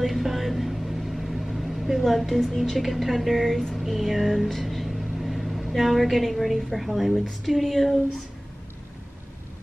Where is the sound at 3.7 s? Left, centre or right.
Centre.